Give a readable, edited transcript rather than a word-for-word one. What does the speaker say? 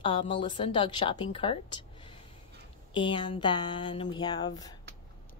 A Melissa and Doug shopping cart. And then we have